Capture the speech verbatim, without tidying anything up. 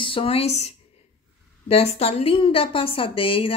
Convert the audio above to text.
Desta linda passadeira.